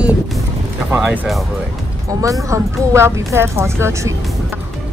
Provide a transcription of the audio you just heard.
要放 ice 才好喝哎。我们很不 well prepared for 这个 trip。